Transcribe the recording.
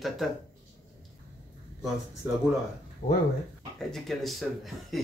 T'attends. C'est la go là. Ouais. Elle dit qu'elle est seule.